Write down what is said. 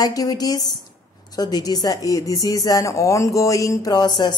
Activities. So this is an ongoing process.